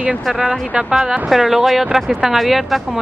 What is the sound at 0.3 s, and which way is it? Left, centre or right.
A woman's voice, centre.